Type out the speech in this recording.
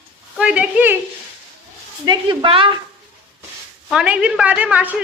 কই দেখি দেখি, বাহ, অনেকদিন বাদে মাসির।